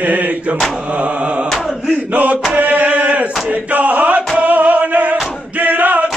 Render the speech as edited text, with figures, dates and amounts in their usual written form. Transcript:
एक माँ नौके से कहा कौन गिरा।